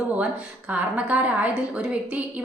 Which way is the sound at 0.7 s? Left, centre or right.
Right.